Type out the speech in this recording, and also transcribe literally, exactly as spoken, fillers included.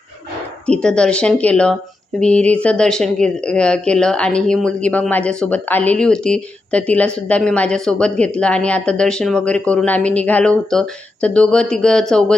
तिथं दर्शन केलं, विहिरीचं दर्शन के केलं आणि ही मुलगी मग माझ्यासोबत आलेली होती, तर तिलासुद्धा मी माझ्यासोबत घेतलं आणि आता दर्शन वगैरे करून आम्ही निघालो होतो. तर दोघं तिघं चौघं.